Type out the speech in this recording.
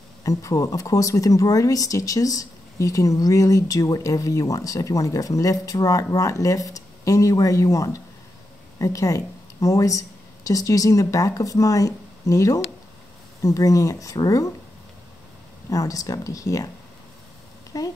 And pull. Of course, with embroidery stitches, you can really do whatever you want. So if you want to go from left to right, right, left, anywhere you want. Okay, I'm always just using the back of my needle and bringing it through. I'll just go up to here. Okay.